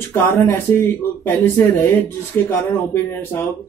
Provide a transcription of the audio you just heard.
कारण ऐसे पहले से रहे जिसके कारण ओपी नैयर साहब।